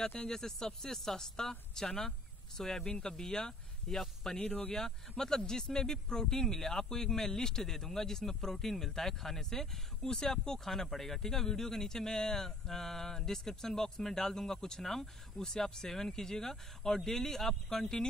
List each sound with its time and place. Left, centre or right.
0.3 s speech: centre
4.4 s speech: left
4.7 s speech: centre